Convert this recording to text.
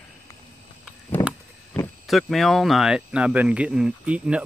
Took me all night, and I've been getting eaten up